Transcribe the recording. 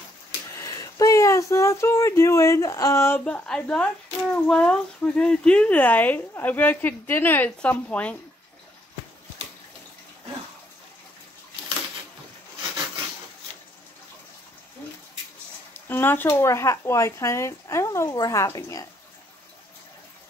But yeah, so that's what we're doing. I'm not sure what else we're gonna do tonight. I'm gonna cook dinner at some point. I'm not sure what we're well, I don't know what we're having yet.